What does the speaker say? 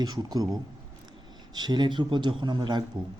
Shoot করব, সেই লাইটের উপর যখন আমরা রাখবো।